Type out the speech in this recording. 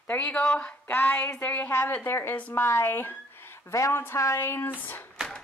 There you go, guys. There you have it. There is my Valentine's.